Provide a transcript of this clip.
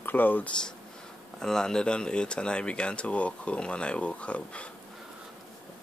Clouds and landed on earth, and I began to walk home, and I woke up.